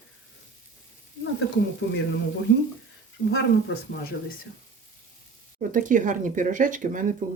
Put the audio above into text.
На такому помірному вогні, щоб гарно просмажилися. Отакі гарні пірожечки в мене.